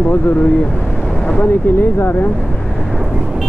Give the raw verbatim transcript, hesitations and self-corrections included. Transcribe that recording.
बहुत ज़रूरी है। अपन अकेले ही जा रहे हैं।